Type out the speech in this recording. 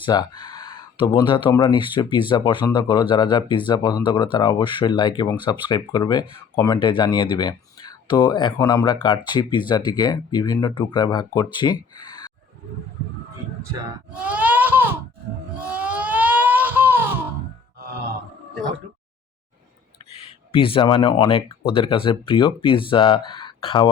তো বন্ধুরা, তোমরা নিশ্চয়ই পিৎজা পছন্দ করো। যারা যারা পিৎজা পছন্দ করো তারা অবশ্যই লাইক এবং সাবস্ক্রাইব করবে, কমেন্টে জানিয়ে দিবে। তো এখন আমরা কাটছি পিৎজাটিকে, বিভিন্ন টুকরায় ভাগ করছি। পিৎজা। পিৎজা মানে অনেক ওদের কাছে প্রিয়। পিৎজা খাওয়া।